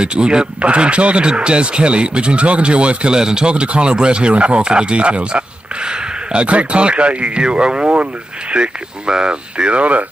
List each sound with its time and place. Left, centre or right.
0.0 s speech: right
3.1 s speech: right
3.6 s speech: right
3.9 s speech: right
6.4 s speech: right
7.4 s speech: right
7.9 s speech: right
8.5 s speech: right